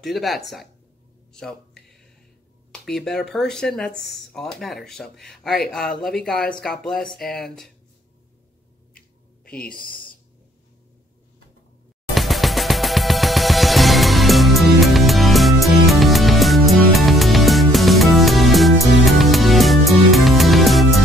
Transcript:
Do the bad side. So be a better person. That's all that matters. So, all right. Love you guys. God bless and peace.